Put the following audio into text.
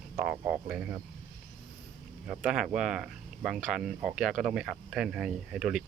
ตอกออกเลยนะครับ ครับถ้าหากว่าบางคันออกยากก็ต้องไปอัดแท่นไฮดรอลิก